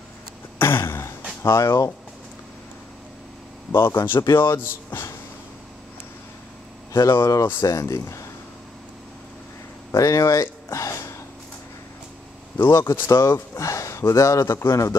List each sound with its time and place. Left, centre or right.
0.6 s a sound: left
1.4 s speech: left
3.7 s speech: left
6.9 s speech: left
9.8 s speech: left
12.6 s speech: left